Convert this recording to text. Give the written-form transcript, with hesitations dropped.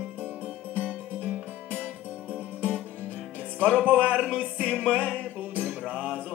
Я скоро повернусь, і ми будем разом.